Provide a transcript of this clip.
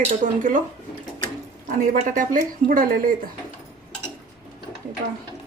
इथं 2 किलो आणि हे बटाटे आपले बुडालेले इथं. हे पहा.